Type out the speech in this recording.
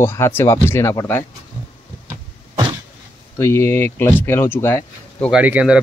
हाथ से वापस लेना पड़ता है। तो ये क्लच फेल हो चुका है। तो गाड़ी के अंदर।